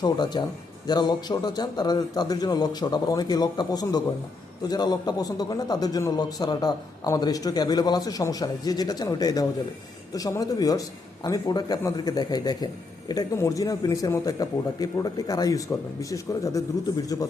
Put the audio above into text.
সহটা চান, যারা লক সহটা চান তাদের জন্য লক শট। আবার অনেকে লকটা পছন্দ করে না, তো যারা লকটা পছন্দ করে না তাদের জন্য লক ছাড়াটা আমাদের স্টকে অ্যাভেলেবল আছে, সমস্যা নেই, যে যেটা চান ওইটাই দেওয়া যাবে। তো সম্মানিত ভিউয়ার্স, আমি প্রোডাক্টটা আপনাদেরকে দেখাই। দেখেন, এটা একদম অরিজিনাল পেনিসের মতো একটা প্রোডাক্ট। এই প্রোডাক্টটি কারা ইউজ করবেন? বিশেষ করে যাদের দ্রুত বীর্যপাত।